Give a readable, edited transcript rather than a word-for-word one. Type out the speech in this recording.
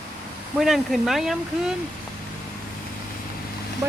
มื้อนั้นขึ้นมายามคืน บ่